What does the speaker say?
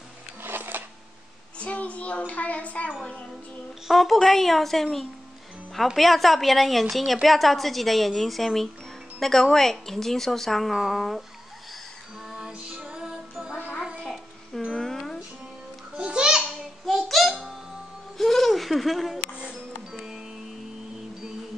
Sammy 用他的晒我眼睛。哦，不可以哦，Sammy。好，不要照别人眼睛，也不要照自己的眼睛，Sammy，那个会眼睛受伤哦。 What happened? 嗯。姐姐，姐姐。